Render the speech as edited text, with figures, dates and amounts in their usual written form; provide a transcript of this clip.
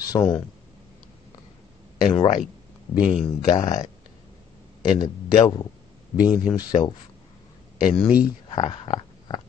Song, and right being God, and the devil being himself, and me, ha ha ha.